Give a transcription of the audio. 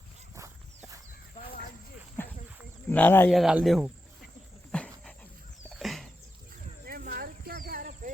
ના ના યાર, હાલ દેવું.